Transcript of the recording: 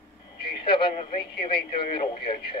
G7 VQV doing an audio check.